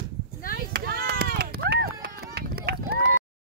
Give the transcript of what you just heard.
Nice job!